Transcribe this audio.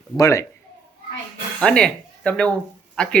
બળે. અને તમને હું આખી.